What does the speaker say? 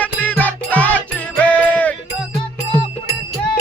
घेतली दत्ताची भेट.